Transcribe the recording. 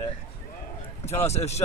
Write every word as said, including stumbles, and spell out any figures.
To be honest, it's just.